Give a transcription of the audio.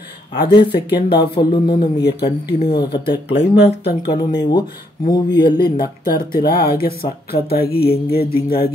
ಅದೇ ಸೆಕೆಂಡ್ ಹಾಫಲ್ಲೂ ನಿಮಗೆ ಕಂಟಿನ್ಯೂ ಆಗುತ್ತೆ. ಕ್ಲೈಮ್ಯಾಕ್ಸ್ ತನಕನೂ ನೀವು ಮೂವಿಯಲ್ಲಿ ನಗ್ತಾ ಇರ್ತೀರ. ಹಾಗೆ ಸಖತ್ತಾಗಿ ಎಂಗೇಜಿಂಗ್ ಆಗಿ.